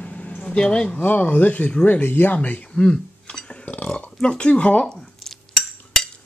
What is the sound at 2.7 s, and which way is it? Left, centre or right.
Burping, centre.